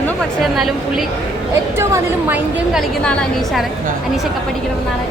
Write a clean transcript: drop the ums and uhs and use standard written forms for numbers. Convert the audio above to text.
പക്ഷേ എന്നാലും പുള്ളി ഏറ്റവും അതിലും മൈൻഡ് ഗെയിം കളിക്കുന്ന ആൾ അനീഷാണ്. അനീഷെ കപ്പടിക്കണമെന്നാണ്.